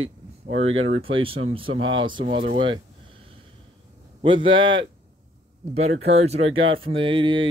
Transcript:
Or you got to replace them somehow, some other way. With that, the better cards that I got from the ADA